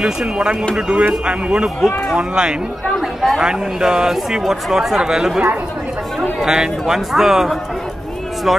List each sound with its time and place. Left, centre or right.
0.4 s a man's voice: centre
3.0 s speech: centre
6.4 s speech: centre